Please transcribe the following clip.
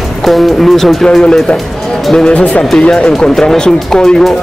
Con luz ultravioleta, desde esa estampilla encontramos un código.